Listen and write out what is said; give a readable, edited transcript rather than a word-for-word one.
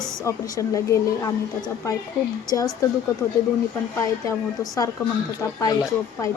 ऑपरेशनला गेले आणि त्याचा पाय खूप जास्त दुखत होते, दोन्ही पण पाय. त्यामुळे तो सारखं म्हणत होता, पाय चोप, पाय.